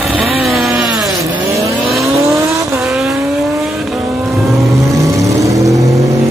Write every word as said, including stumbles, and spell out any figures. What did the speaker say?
(no speech)